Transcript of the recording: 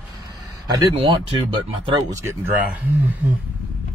I didn't want to, but my throat was getting dry.